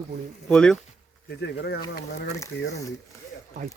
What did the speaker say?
പൊളിയോ? ചേച്ചി, ഇവരെ camera നമ്മളതിനെക്കാളും clear ഉണ്ട്.